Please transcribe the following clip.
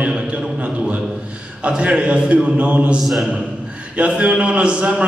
Neve, kjo nuk na duhet. Atëherë ia thyu nonës zemrën. Ia thyu nonës zemrën.